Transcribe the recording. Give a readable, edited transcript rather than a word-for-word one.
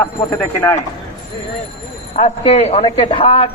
রাজপথে দেখি নাই। আজকে অনেকে ঢাক।